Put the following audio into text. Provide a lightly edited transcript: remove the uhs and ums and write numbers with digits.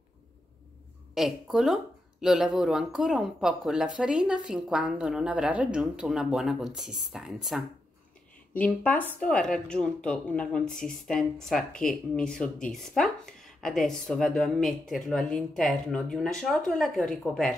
Eccolo, lo lavoro ancora un po' con la farina fin quando non avrà raggiunto una buona consistenza. L'impasto ha raggiunto una consistenza che mi soddisfa. Adesso vado a metterlo all'interno di una ciotola che ho ricoperto.